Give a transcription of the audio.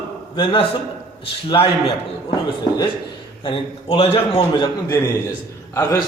Ve nasıl slime yapılır onu göstereceğiz. Yani olacak mı olmayacak mı deneyeceğiz. Arkadaşlar.